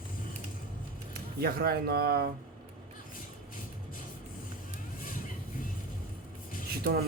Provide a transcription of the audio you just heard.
Я граю на. Чи то на